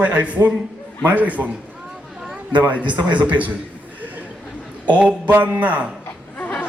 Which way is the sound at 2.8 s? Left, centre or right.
Right.